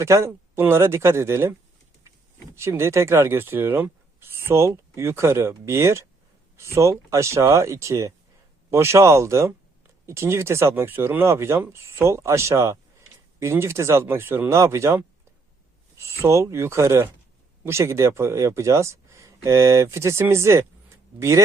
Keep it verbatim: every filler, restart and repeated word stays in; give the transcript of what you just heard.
Bunlara dikkat edelim. Şimdi tekrar gösteriyorum. Sol yukarı bir, sol aşağı iki. Boşa aldım. İkinci vitese atmak istiyorum. Ne yapacağım? Sol aşağı. Birinci vitese atmak istiyorum. Ne yapacağım? Sol yukarı. Bu şekilde yap- yapacağız. Ee, vitesimizi bire